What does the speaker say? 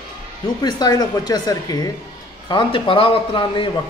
UP స్థాయిలోకి వచ్చేసరికి కాంతి పరావర్తనాన్ని